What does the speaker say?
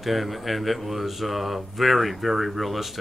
And it was very, very realistic.